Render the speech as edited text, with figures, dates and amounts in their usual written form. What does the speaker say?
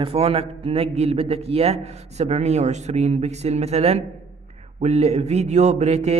تليفونك تنقي اللي بدك اياه، 720 بكسل مثلا، وال video bitrate.